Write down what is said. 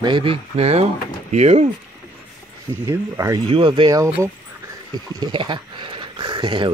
Maybe? No? You? You? Are you available? Yeah.